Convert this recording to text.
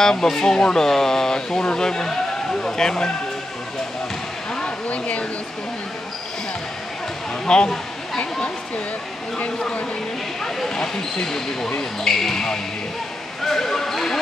Before the quarter's over? Can we? I want one game to go score 100. About it. Huh? Came close to it. One game to score 100. I can't see the big old head in the Notting Hill.